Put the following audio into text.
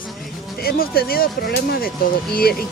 Hemos tenido problemas de todo y